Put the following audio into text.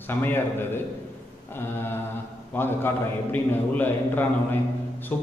செமையாக இருந்தது. வாங்க காட்டுறேன் எப்படின்னு. உள்ளே என்ட்ரானவனே.